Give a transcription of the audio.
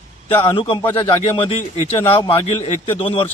त्या अनुकंपाच्या जागेमध्ये याचे नाव मागील 1 ते 2 वर्ष.